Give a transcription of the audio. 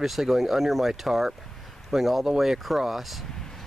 Obviously going under my tarp, going all the way across.